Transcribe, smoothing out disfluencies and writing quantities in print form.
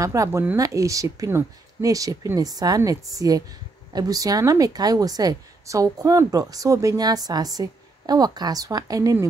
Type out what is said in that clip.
N'abrabɔ no na ɛreshape no, na ɛreshape no saa na ɛteɛ. Abusua, na mekae wo sɛ, sɛ wo kɔn dɔ sɛ wobɛnya asase wɔ Kasoa ne ne.